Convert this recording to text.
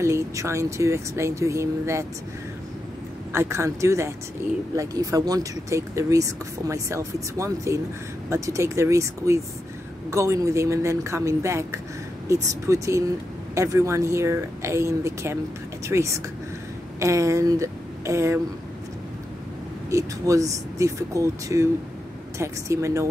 Trying to explain to him that I can't do that. Like, if I want to take the risk for myself, it's one thing, but to take the risk with going with him and then coming back, it's putting everyone here in the camp at risk. And it was difficult to text him and know.